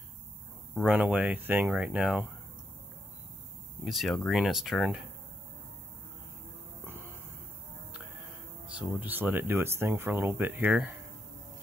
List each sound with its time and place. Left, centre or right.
0.7 s speech: centre
3.8 s speech: centre
8.7 s speech: centre